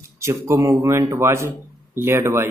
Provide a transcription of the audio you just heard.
Chipko movement was led by.